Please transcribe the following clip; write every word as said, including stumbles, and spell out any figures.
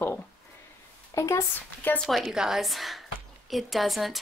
And guess, guess what, you guys? It doesn't.